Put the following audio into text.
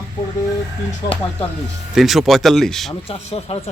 পড়বে 345। 345। আমি 400, 450।